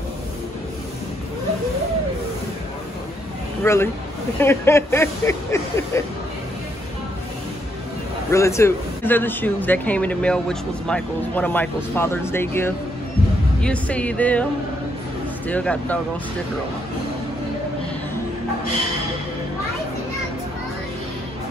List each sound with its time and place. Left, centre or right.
3.6 s speech: centre
8.3 s speech: centre